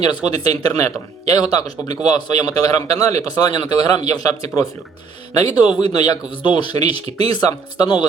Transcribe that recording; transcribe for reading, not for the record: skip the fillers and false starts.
Розходиться інтернетом. Я його також публікував в своєму телеграм-каналі, посилання на телеграм є в шапці профілю. На відео видно, як вздовж річки Тиса встановлений